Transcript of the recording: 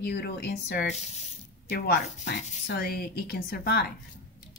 You to insert your water plant so that it can survive.